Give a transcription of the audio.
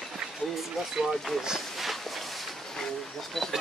Ni na swa ge.